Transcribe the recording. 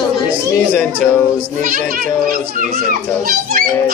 Knees and toes, knees and toes, knees and toes.